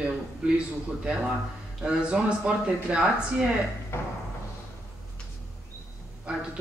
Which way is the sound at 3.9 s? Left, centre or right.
Left.